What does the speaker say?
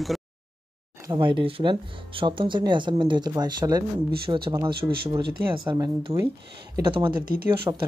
Hello my dear student, সপ্তম শ্রেণীর assignment 2022 সালের বিষয় হচ্ছে বাংলাদেশ ও বিশ্ব পরিচিতি অ্যাসাইনমেন্ট 2। এটা তোমাদের দ্বিতীয় সপ্তাহের।